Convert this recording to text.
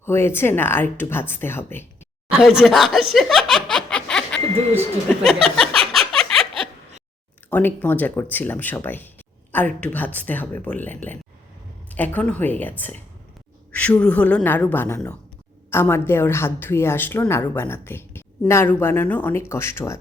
হয়েছে না আর একটু ভাজতে হবে? অনেক মজা করছিলাম সবাই। আর একটু ভাজতে হবে বললেন। এখন হয়ে গেছে। শুরু হলো নাড়ু বানানো। আমার দেওর হাত ধুয়ে আসলো নাড়ু বানাতে। নাড়ু বানানো অনেক কষ্ট আছে।